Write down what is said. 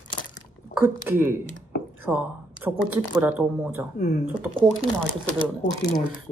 クッキーさ、チョコチップだと思うじゃん。うん。ちょっとコーヒーの味するよね。コーヒーの味する。